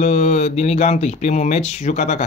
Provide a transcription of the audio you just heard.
din Liga 1, primul meci jucat acasă.